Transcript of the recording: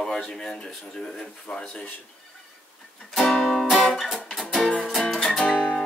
By Jimi Hendrix, I'm going to do a bit of improvisation.